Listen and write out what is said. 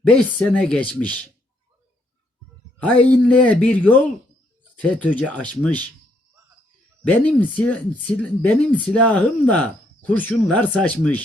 5 sene geçmiş. Hainliğe bir yol FETÖ'cü açmış. Benim silahım da kurşunlar saçmış.